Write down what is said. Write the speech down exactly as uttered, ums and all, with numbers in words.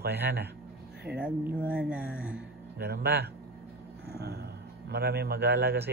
Kay Hana. I love you, Hana. Ganun ba? Ah, marami mag-aalaga sa